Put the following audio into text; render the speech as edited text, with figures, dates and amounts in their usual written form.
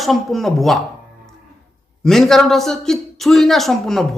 সম্পূর্ণ ভুয়া। মেন কারণটা হচ্ছে কিচ্ছুই না, সম্পূর্ণ ভুয়া।